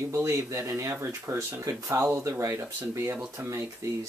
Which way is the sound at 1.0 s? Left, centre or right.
Right.